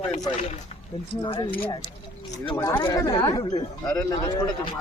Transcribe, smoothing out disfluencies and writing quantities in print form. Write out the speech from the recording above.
ఇదే మంచిది. అరే, నేను తెచ్చుకుంటే.